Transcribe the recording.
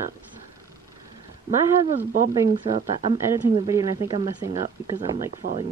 My head was bobbing throughout that. I'm editing the video and I think I'm messing up because I'm like falling.